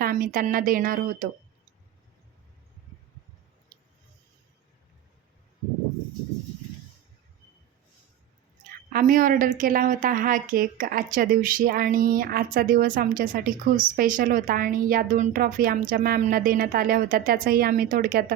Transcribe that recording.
आम्ही त्यांना देणार होतो. आम्ही ऑर्डर केला होता हा केक आजच्या दिवशी आणि आजचा दिवस आमच्यासाठी खूप स्पेशल होता आणि या दोन ट्रॉफी आमच्या मॅमना देण्यात आल्या होत्या, त्याचाही आम्ही थोडक्यात.